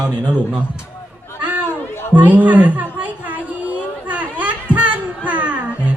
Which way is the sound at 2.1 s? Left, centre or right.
Right.